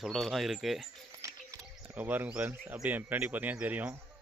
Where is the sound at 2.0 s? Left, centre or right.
Right.